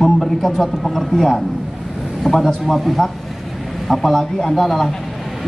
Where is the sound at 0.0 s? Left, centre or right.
Centre.